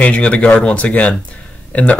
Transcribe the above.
Changing of the guard once again. In the